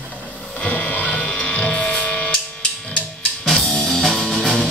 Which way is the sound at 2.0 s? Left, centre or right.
Left.